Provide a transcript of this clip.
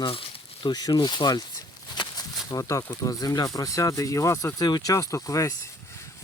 На товщину пальця. Отак от у вас земля просяде, і у вас оцей участок весь.